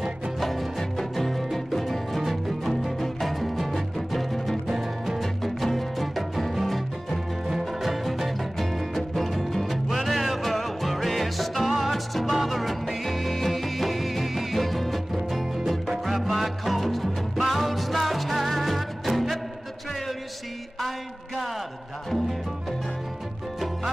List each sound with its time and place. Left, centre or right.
0.4 s music: centre
4.6 s music: centre
5.2 s music: centre